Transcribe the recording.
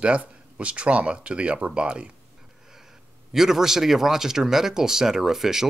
Death was trauma to the upper body. University of Rochester Medical Center officials